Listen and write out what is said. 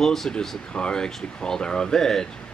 Closer to Sychar, actually called Arved.